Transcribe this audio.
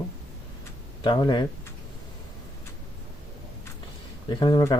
তাহলে এখানে আমরা।